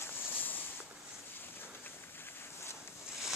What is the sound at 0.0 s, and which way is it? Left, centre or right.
Boat, left.